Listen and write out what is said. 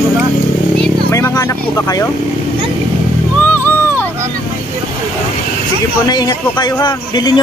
May mga anak po ba kayo? Oo! Sige po na, ingat po kayo ha. Bilhin nyo.